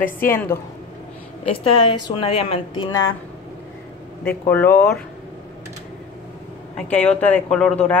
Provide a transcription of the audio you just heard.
Creciendo. Esta es una diamantina de color. Aquí hay otra de color dorado.